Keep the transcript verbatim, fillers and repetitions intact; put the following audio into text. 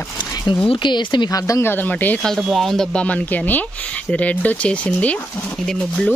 ఊరికే వేస్తే మీకు అర్థం కాదనమాట ఏ కలర్ బాగుందబ్బా మనకి అని. ఇది రెడ్ వచ్చేసింది, ఇదేమో బ్లూ.